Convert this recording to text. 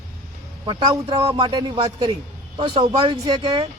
પટ્ટા ઉતરાવવા માટેની વાત કરી તો સ્વાભાવિક છે કે